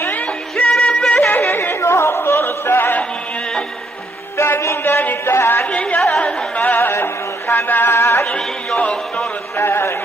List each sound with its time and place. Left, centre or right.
0.1 s music: left
0.7 s music: left
1.5 s music: left
4.4 s a sound: left
5.7 s chatter: left
5.9 s chatter: centre
6.2 s carnatic music: left
6.9 s a sound: left
7.9 s music: left
8.3 s music: centre
9.6 s a sound: left